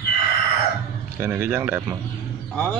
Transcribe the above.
Cây này cái dáng đẹp mà.